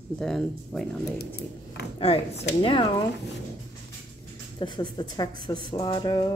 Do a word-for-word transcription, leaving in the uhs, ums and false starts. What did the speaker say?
And then waiting on the eighteenth. All right, so now this is the Texas Lotto.